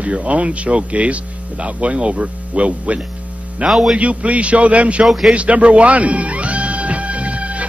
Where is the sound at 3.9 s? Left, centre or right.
Right.